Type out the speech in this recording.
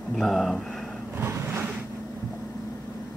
Love.